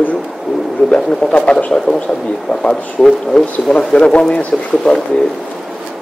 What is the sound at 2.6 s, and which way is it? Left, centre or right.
A man's voice, centre.